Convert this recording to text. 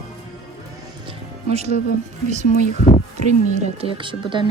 Можливо, візьму їх приміряти, якщо буде.